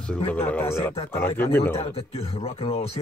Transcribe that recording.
Siltä vielä ainakin minä olen. Täytetty rock and roll.